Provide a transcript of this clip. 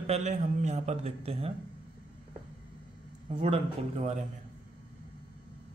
पहले हम यहाँ पर देखते हैं वुडन पोल के बारे में।